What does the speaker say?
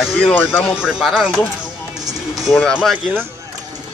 Aquí nos estamos preparando con la máquina.